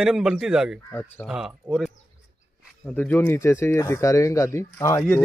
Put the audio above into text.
महीने में बनती जाके। अच्छा। हाँ, और तो जो नीचे से ये दिखा रहे हैं गादी। हाँ, ये।